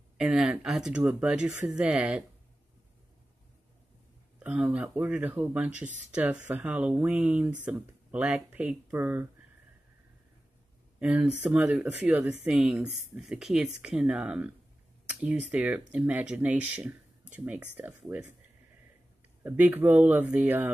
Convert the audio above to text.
And I have to do a budget for that. I ordered a whole bunch of stuff for Halloween, some black paper, and a few other things that the kids can use their imagination to make stuff with. A big roll of the